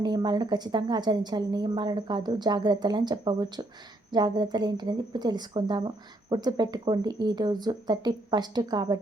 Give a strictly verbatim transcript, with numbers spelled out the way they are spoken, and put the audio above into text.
నియమాలను ఖచ్చితంగా ఆచరించాలి. నియమాలను కాదు, జాగ్రత్తలు అని చెప్పవచ్చు. జాగ్రత్తలు ఏంటనేది ఇప్పుడు తెలుసుకుందాము. గుర్తుపెట్టుకోండి, ఈరోజు థర్టీ ఫస్ట్ కాబట్టి.